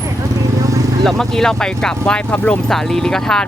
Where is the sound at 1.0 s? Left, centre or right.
Centre.